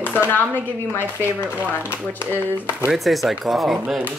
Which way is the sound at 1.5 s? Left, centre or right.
Right.